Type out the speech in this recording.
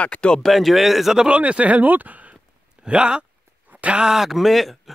Tak to będzie. Zadowolony jesteś, Helmut? Ja? Tak, my.